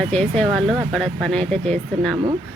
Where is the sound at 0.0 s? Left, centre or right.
Centre.